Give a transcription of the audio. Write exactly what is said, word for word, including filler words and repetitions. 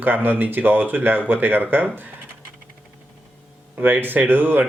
Corner నుంచి కావచ్చు, లేకపోతే కనుక రైట్ సైడ్.